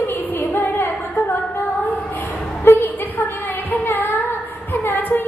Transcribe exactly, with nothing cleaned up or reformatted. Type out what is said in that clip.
มีฝีมือแรงมือก็ลดน้อย แล้วหญิงจะทำยังไงท่านนะท่านนะช่วย